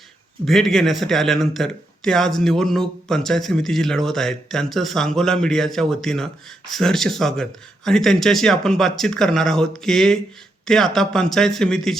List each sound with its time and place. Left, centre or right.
0.4 s speech: centre